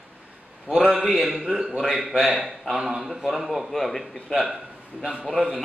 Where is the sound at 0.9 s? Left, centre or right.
Centre.